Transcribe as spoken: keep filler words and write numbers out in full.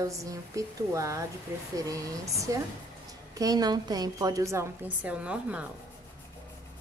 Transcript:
Pincelzinho pituá, de preferência. Quem não tem, pode usar um pincel normal.